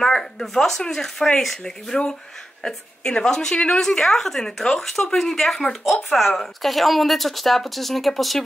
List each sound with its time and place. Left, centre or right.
0.0 s a woman's voice: centre